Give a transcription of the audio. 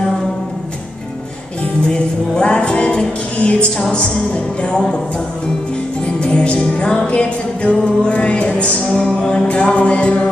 You with the wife and the kids tossing the dog a bone when there's a knock at the door and someone calling.